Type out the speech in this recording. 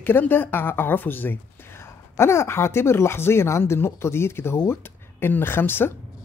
الكلام ده أعرفه إزاي؟ أنا هعتبر لحظيا عند النقطة ديت كده اهوت ان 5.